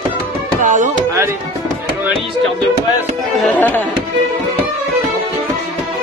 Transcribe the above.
Pardon. Allez, journaliste, carte de presse.